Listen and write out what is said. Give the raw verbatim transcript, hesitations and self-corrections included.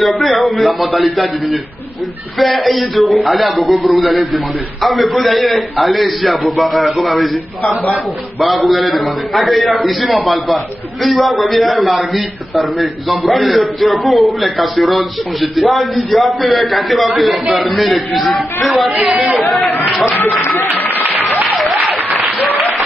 La mortalité a diminué. Allez à Gogobro, vous allez demander. Allez ici à Boba, euh, Boba, Bako, vous allez demander. Ici, on ne parle pas. Les marmites fermées. Ils ont brûlé les, tous les casseroles sont jetées. Ils ont fermé les cuisines.